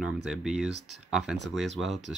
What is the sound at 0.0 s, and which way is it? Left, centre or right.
Speech, centre.